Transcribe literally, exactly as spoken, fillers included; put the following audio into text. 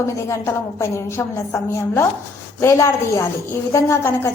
తొమ్మిది గంటల ముప్పై నిమిషముల సమయంలో వేలాడదీయాలి. ఈ విధంగా కనుక.